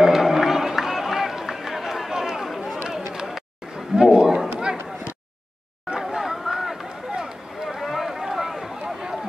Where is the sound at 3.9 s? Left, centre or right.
Right.